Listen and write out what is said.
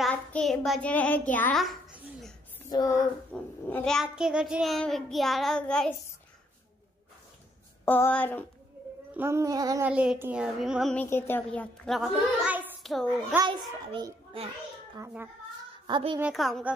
रात के बज रहे हैं 11, तो रात के बज रहे हैं 11 गाइस। और मम्मी है ना लेटी है अभी, मम्मी की तबीयत खराब है गाइस। तो गाइस अभी मैं खाऊंगा।